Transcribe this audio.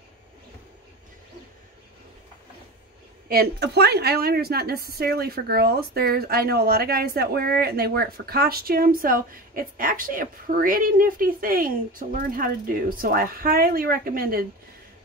And applying eyeliner is not necessarily for girls. I know a lot of guys that wear it, and they wear it for costume. So it's actually a pretty nifty thing to learn how to do. So I highly recommended.